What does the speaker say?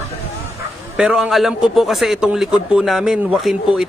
Pero ang alam ko po kasi itong likod po namin, Joaquin po.